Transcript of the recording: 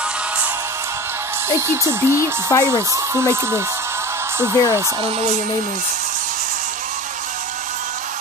Thank you to B Virus for making this. Or Virus, I don't know what your name is.